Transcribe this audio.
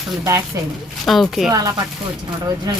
Back side. So అలా పట్టుకోవచ్చు అనమాట ఒరిజినల్.